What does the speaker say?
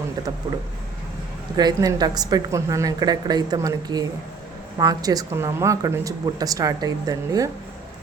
ఉంటుంది అప్పుడు. ఇక్కడైతే నేను టక్స్ పెట్టుకుంటున్నాను. ఎక్కడెక్కడైతే మనకి మార్క్ చేసుకున్నామో అక్కడ నుంచి బుట్ట స్టార్ట్ అయిద్దండి.